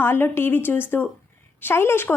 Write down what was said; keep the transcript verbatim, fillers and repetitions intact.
హాల్లో టీవీ చూస్తూ. శైలేష్.